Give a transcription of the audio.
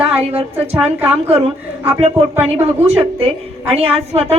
आरीवर्कचं छान काम करून आपलं पोटपाणी भागवू शकते आणि आज स्वतः.